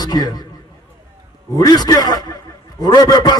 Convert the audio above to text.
Oriski orobe.